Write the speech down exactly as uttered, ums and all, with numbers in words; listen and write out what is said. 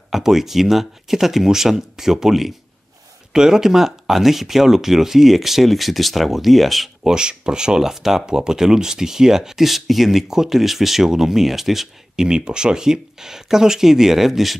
από εκείνα και τα τιμούσαν πιο πολύ. Το ερώτημα αν έχει πια ολοκληρωθεί η εξέλιξη της τραγωδίας ως προς όλα αυτά που αποτελούν στοιχεία της γενικότερης φυσιογνωμίας της ή μήπως όχι, καθώς και η διερεύνηση.